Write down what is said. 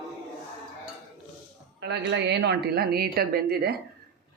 ಗಿಳ ಏನೂ ಅಂಟಿಲ್ಲ, ನೀಟಾಗಿ ಬೆಂದಿದೆ.